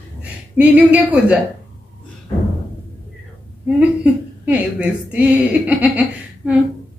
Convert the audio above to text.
Nini ungekuja? Hey, bestie.